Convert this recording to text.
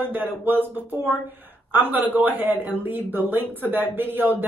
That it was before. I'm going to go ahead and leave the link to that video